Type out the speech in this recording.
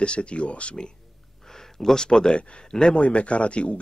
38. Gospode, nemoj me karati u.